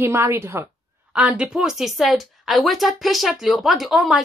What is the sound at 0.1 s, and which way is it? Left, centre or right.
Speech, right.